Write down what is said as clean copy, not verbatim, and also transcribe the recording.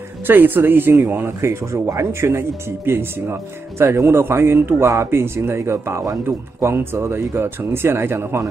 这一次的异形女王呢，可以说是完全的一体变形啊，在人物的还原度啊、变形的一个把玩度、光泽的一个呈现来讲的话呢。